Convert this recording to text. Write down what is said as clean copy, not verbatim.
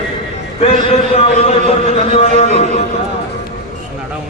పేరు పేరున హృదయపూర్వక ధన్యవాదాలు.